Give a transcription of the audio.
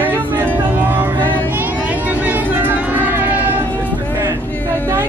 Thank you, Mr. Lawrence. Thank you, Mr. Lawrence. Mr. Ken. Say thank